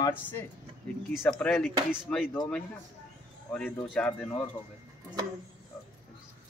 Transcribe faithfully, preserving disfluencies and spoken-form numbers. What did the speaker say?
मार्च से इक्कीस अप्रैल, इक्कीस मई, दो महीना और ये दो चार दिन और हो गए।